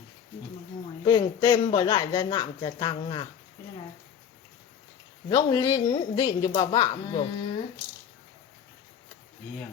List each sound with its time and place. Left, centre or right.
1.0 s speech: centre
5.3 s speech: centre